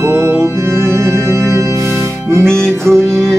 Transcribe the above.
び御国。